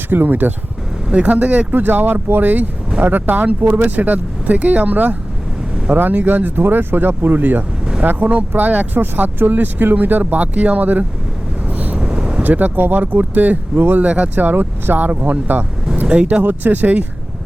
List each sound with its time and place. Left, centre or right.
0.1 s speech: right
1.1 s speech: right
1.7 s speech: right
11.7 s vehicle: right
11.9 s vehicle: centre
12.4 s speech: right
16.0 s speech: right
16.4 s speech: right